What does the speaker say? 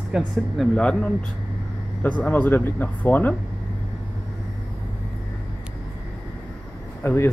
Ganz hinten im Laden und das ist einmal so der Blick nach vorne. Also ihr